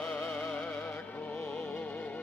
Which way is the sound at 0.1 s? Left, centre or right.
Centre.